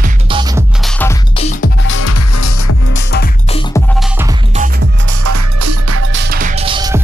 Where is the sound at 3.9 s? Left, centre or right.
Centre.